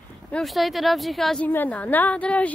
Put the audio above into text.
My už tady teda přicházíme na nádraží.